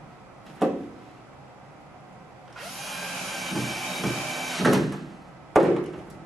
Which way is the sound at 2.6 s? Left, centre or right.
Centre.